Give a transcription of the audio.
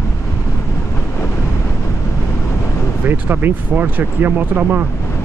O vento tá bem forte aqui, a moto dá uma